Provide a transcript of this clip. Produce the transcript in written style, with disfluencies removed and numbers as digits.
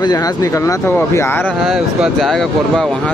यहाँ से निकलना था वो अभी आ रहा है, उसके बाद जाएगा कोरबा, वहाँ।